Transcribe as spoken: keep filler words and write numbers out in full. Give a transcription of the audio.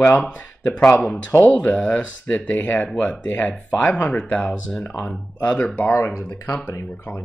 Well, the problem told us that they had what? They had five hundred thousand on other borrowings of the company. We're calling